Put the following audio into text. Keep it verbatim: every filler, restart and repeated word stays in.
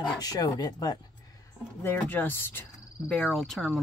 Haven't showed it, but they're just barrel terminal.